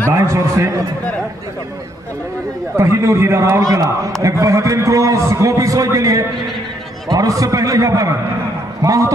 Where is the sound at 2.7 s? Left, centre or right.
Right.